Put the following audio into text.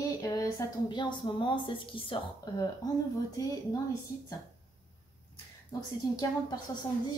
Et ça tombe bien en ce moment, c'est ce qui sort en nouveauté dans les sites. Donc c'est une 40 par 70.